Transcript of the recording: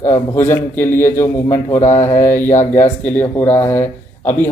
भोजन के लिए जो मूवमेंट हो रहा है या गैस के लिए हो रहा है, अभी।